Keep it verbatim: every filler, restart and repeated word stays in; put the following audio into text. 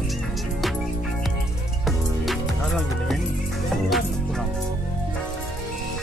Alang gini men. Kurang.